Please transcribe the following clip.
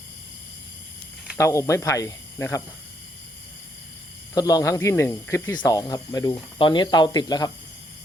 เตาอบไม้ไผ่นะครับ ทดลองครั้งที่1คลิปที่2ครับมาดูตอนนี้เตาติดแล้วครับ